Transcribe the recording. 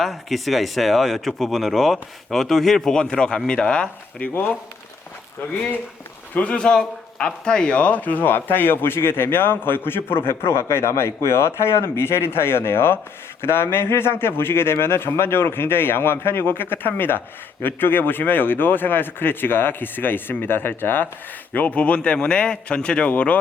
기스가 있어요. 이쪽 부분으로. 이것도 휠 복원 들어갑니다. 그리고 여기 조수석 앞 타이어, 조수석 앞 타이어 보시게 되면 거의 90% 100% 가까이 남아 있고요. 타이어는 미쉐린 타이어네요. 그 다음에 휠 상태 보시게 되면은 전반적으로 굉장히 양호한 편이고 깨끗합니다. 이쪽에 보시면 여기도 생활 스크래치가 기스가 있습니다. 살짝 이 부분 때문에 전체적으로.